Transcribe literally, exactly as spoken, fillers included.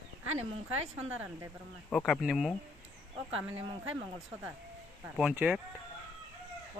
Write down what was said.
Ani mungkhai Sondaran Debbarma. O kamini mung? O kamini mungkhai Mongol Sodar. Panchayat.